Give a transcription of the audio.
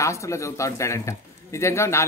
హాస్టల్లో చదువుతా ఉంటాడంట. నిజంగా.